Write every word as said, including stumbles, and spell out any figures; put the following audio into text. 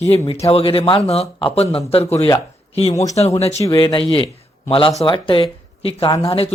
की हे मिठ्या वगैरे मारणं आपण नंतर करूया, ही इमोशनल होण्याची वेळ नाहीये. मला असं वाटतंय की कान्हाने.